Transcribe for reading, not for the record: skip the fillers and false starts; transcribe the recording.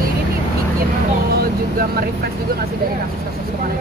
Ini nih bikin lo juga merefresh juga nggak sih dari kasus-kasus kemarin?